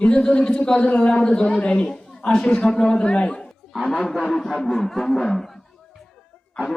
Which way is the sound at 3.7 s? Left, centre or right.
Centre.